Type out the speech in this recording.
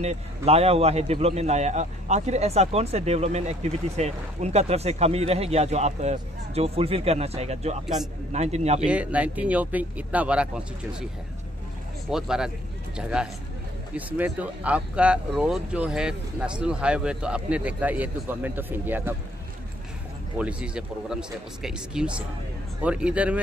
ने लाया हुआ है, डेवलपमेंट लाया, आखिर ऐसा कौन से डेवलपमेंट एक्टिविटीज है उनका तरफ से कमी रह गया जो आप जो फुलफिल करना चाहेगा, जो आपका 19 Yaping? ये 19 यापिंग इतना बड़ा कॉन्स्टिट्यूंसी है, बहुत बड़ा जगह है। इसमें तो आपका रोड जो है नेशनल हाईवे तो आपने देखा, ये तो government of India का पॉलिसीज है, प्रोग्राम्स है, उसका स्कीम्स है। और इधर में।